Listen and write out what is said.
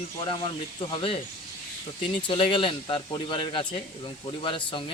পরে আমার মৃত্যু হবে। তো তিনি চলে গেলেন তার পরিবারের কাছে এবং পরিবারের সঙ্গে।